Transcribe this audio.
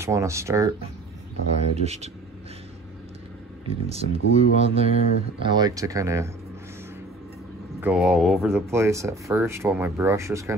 Just want to start by just getting some glue on there. I like to kind of go all over the place at first while my brush is kind